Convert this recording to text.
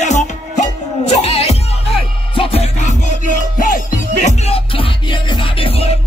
So, hey, so take a good look. Hey, me blood clot name is the good.